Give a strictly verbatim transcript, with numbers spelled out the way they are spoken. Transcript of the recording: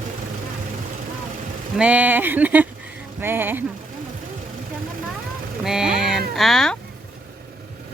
แมน แมน แมนอ้าว.